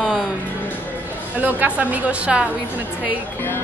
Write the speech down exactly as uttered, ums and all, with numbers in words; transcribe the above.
Um, a little Casamigos shot we finna take.